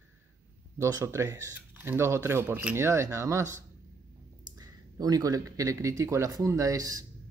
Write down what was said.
En dos o tres oportunidades nada más. Lo único que le critico a la funda es